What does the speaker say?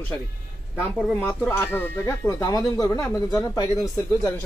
শাড়ি দাম পড়বে মাত্র 8000 টাকা, কোনো দামাদামি করবে না। আপনাকে জানেন পাইকারি দাম সেল করে জানেন।